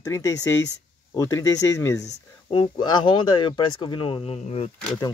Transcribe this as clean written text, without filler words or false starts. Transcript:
36 ou 36 meses. A Honda, parece que eu vi no meu, eu tenho um